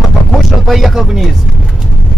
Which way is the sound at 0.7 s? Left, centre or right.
Centre.